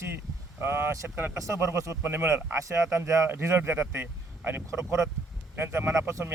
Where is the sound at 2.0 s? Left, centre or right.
Right.